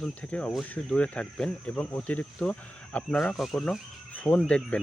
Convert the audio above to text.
থেকে অবশ্যই দূরে থাকবেন এবং অতিরিক্ত আপনারা কখনো ফোন দেখবেন।